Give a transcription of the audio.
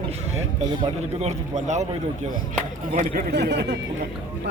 അത് പണിയെടുക്കുന്നവർക്ക് വല്ലാതെ പോയി നോക്കിയതാ പണിയെടുക്കുന്നത്.